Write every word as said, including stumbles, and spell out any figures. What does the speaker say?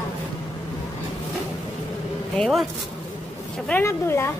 Aywa. Shukran Abdullah.